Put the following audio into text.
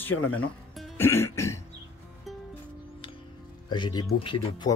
Là maintenant. Là, j'ai des beaux pieds de poivre.